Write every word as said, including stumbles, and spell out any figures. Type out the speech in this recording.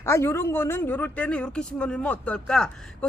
아, 요런 거는 요럴 때는 요렇게 심어놓으면 어떨까? 그.